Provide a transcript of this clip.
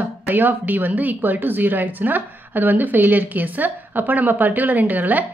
Phi of D வந்து equal to 0 ஆயிடுச்சுன்னா அது வந்து ஃபெயிலியர் கேஸு. அப்போ நம்ம பர்டிகுலர் இன்டகரலை